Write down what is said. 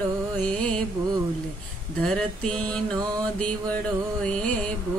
એ બોલે, ધરતીનો દીવડો એ.